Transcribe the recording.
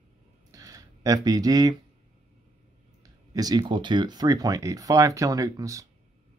FBD is equal to 3.85 kilonewtons.